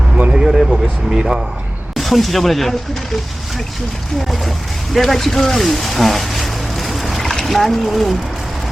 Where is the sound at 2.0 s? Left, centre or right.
Centre.